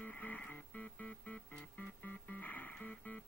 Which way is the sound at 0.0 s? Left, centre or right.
Left.